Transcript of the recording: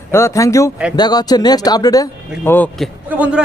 দাদা thank you, দেখা হচ্ছে নেক্সট আপডেটে। ওকে বন্ধুরা।